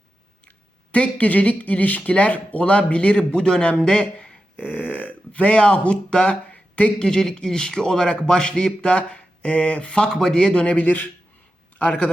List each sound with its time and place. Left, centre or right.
0.4 s speech: left
4.5 s speech: left
6.5 s a sound: left
7.0 s speech: centre; by 10.8 s left
10.8 s speech: left
11.8 s speech: left